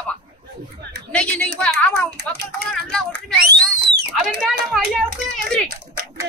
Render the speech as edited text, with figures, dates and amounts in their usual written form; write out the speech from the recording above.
இன்னைக்கு போய் ஆமா மக்கள் பூரா நல்லா ஒற்றுமையா இருங்க. அவன் தான் நம்ம ஐயாவுக்கு எதிரி.